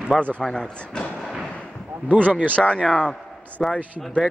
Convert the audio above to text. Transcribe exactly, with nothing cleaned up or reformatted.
Bardzo fajna akcja. Dużo mieszania, slice'ik, back.